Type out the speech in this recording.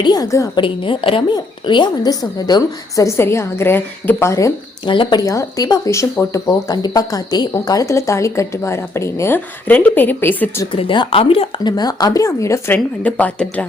ரெடியாகு அப்படின்னு ரியா வந்து சொன்னதும் சரி சரியா ஆகுறேன், இங்க பாரு நல்லபடியா தீபா வேஷம் போட்டு போ, கண்டிப்பா கார்த்தி உன் காலத்துல தாலி கட்டுவார் அப்படின்னு ரெண்டு பேரும் பேசிட்டு இருக்கிறத நம்ம அபிராமியோட ஃப்ரெண்ட் வந்து பார்த்துடுறாங்க.